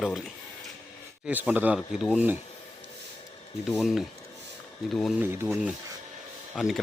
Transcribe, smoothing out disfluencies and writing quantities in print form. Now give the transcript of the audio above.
அவர் exercise பண்ணுறதுலாம் இருக்குது. இது ஒன்று, இது ஒன்று, இது ஒன்று, இது ஒன்று. அன்றைக்கி.